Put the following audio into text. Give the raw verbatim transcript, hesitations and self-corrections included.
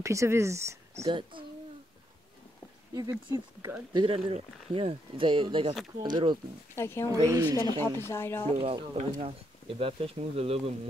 Piece of his guts. You can see the guts. Look at that little, yeah, it's like, like a, a little. I can't wait. He's gonna pop his eye out. Flew out of his mouth. If that fish moves a little bit more.